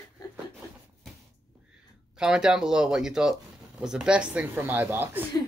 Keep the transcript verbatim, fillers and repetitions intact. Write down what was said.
Comment down below what you thought was the best thing from my box.